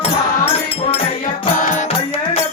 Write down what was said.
சுவாமி பொன்னையப்பா. ஐயனே.